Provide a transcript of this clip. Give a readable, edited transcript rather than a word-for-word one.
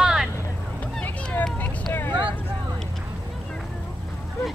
Picture, picture.